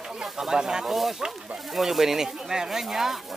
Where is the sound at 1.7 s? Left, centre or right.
Centre.